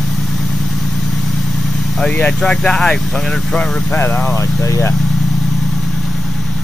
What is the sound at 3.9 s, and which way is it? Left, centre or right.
Speech, left.